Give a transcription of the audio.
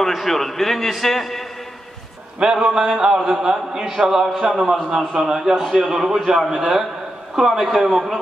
Konuşuyoruz. Birincisi, merhumenin ardından inşallah akşam namazından sonra yatsıya doğru bu camide Kur'an-ı Kerim okunup.